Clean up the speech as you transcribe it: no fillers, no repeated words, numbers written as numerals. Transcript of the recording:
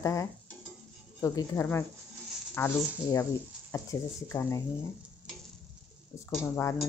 है, क्योंकि घर में आलू ये अभी अच्छे से सिका नहीं है, इसको मैं बाद में।